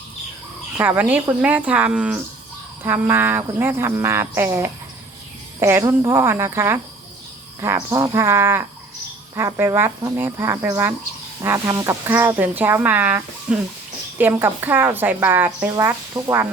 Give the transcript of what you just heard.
ค่ะวันนี้คุณแม่ทำมาคุณแม่ทำมาแต่รุ่นพ่อนะคะ ค่ะพ่อพาไปวัดพ่อแม่พาไปวัด พาทำกับข้าวตื่นเช้ามา เตรียมกับข้าวใส่บาตรไปวัดทุกวัน